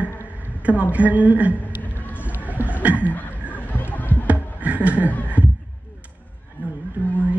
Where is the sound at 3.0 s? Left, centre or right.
Left.